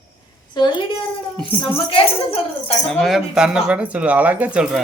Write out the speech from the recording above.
சொல்லிட்டு வரணும். நம்ம கேட்டதை சொல்றது. நம்ம தன்னை பேட சொல்லு, அழகா சொல்றாங்க.